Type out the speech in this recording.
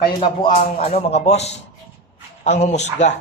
Kayo na po ang ano mga boss, ang humusga.